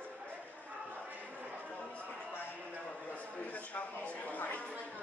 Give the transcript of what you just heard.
Das schaffen.